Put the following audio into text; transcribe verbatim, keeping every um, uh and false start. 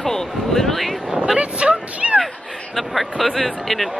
Cold, literally. But it's so cute! The park closes in an